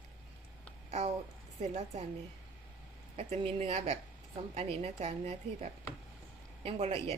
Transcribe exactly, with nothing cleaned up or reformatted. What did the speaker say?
เอาเสร็จแล้วจ้ะนี่ ก็จะมีเนื้อแบบอันนี้นะจ๊ะเนื้อที่แบบ ยังบ่ละเอียด